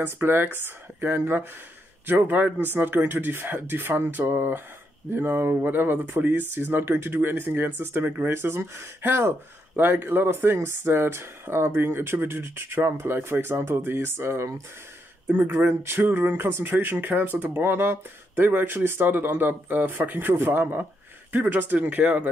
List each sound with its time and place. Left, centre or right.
0.0 s speech: right
15.6 s speech: right